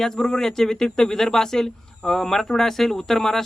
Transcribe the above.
याचबरोबर याच्या व्यतिरिक्त विदर्भ असेल, मराठवाडा असेल, उत्तर महाराष्ट्र.